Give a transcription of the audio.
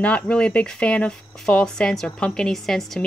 Not really a big fan of fall scents or pumpkin-y scents. To me,